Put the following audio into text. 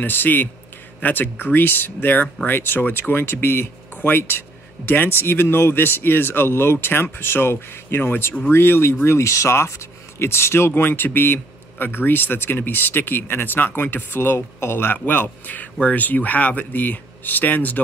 To see, that's a grease there, right? So it's going to be quite dense, even though this is a low temp. So, you know, it's really, really soft. It's still going to be a grease that's going to be sticky, and it's not going to flow all that well. Whereas you have the Stenz